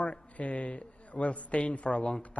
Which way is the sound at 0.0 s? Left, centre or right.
Left.